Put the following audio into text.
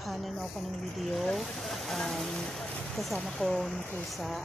Nanood ako ng video. Kasama ko ng pusa.